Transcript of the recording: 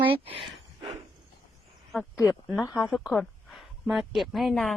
ไหม มาเก็บนะคะ ทุกคน มาเก็บให้นาง